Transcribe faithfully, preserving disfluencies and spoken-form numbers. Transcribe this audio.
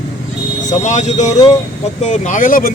ಸಮಾಜದವರು ಮತ್ತು ನಾವೆಲ್ಲ ಬಂದಿದ್ದೀವಿ.